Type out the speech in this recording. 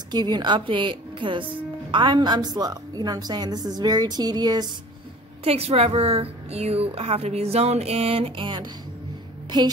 Give you an update because I'm slow. You know what I'm saying? This is very tedious. Takes forever. You have to be zoned in and patient.